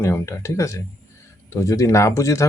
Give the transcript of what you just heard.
নিয়মটা, ঠিক আছে? তো যদি না বুঝে থাকো।